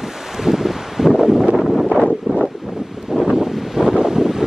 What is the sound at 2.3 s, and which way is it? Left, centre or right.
Wind, centre.